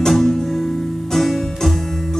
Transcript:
(no speech)